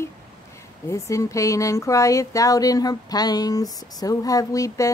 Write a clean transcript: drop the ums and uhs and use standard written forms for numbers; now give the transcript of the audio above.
Is in pain and crieth out in her pangs. So have we been.